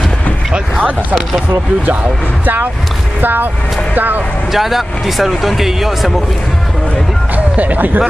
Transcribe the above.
Oggi saluto solo più ciao. Ciao, ciao, ciao. Giada, ti saluto anche io, siamo qui, come vedi.